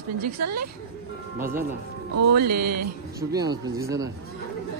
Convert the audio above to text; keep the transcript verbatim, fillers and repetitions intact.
Penjik salle? Bazala. Ole. Shubia mas penjik.